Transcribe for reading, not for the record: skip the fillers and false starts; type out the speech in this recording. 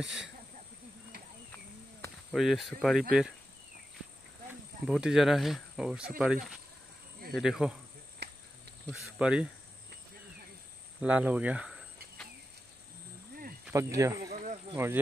और ये सुपारी पेड़ बहुत ही ज़्यादा है। और सुपारी ये देखो, उस सुपारी लाल हो गया, पक गया। और ये।